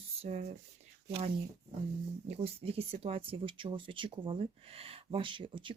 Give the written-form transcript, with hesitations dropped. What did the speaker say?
Плані, в якійсь ситуації ви чогось очікували, ваші очікування.